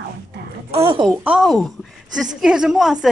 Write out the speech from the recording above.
Oh, excusez-moi.